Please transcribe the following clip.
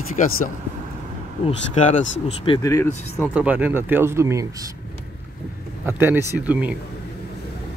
Edificação. Os caras, os pedreiros estão trabalhando até os domingos. Até nesse domingo.